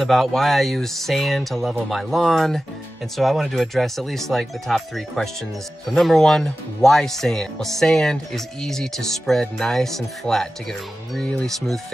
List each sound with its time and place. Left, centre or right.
0.0 s speech: centre